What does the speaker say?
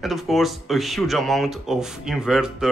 And of course, a huge amount of inverter.